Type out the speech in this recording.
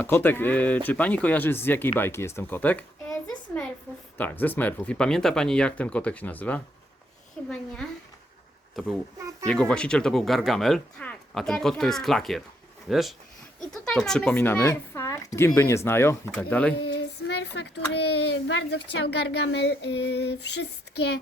A kotek, czy pani kojarzy, z jakiej bajki jest ten kotek? Ze Smerfów. Tak, ze Smerfów. I pamięta pani, jak ten kotek się nazywa? Chyba nie. To był, jego właściciel to był Gargamel, Tak. a ten kot to jest Klakier. Wiesz? I tutaj To mamy przypominamy. Smerfa, który, Gimby nie znają i tak dalej. Smerfa, który bardzo chciał Gargamel wszystkie.